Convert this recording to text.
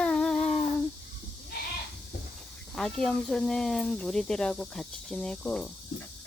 아기 염소는 무리들하고 같이 지내고.